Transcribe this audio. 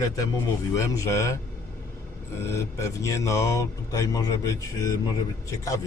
Temu mówiłem, że pewnie no tutaj może być ciekawie.